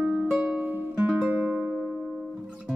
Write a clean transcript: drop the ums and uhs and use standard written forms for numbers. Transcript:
(no speech)